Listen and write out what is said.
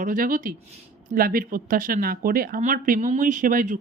জড়জাগতিক লাভের প্রত্যাশা না করে আমার প্রেমময়ী সেবায়।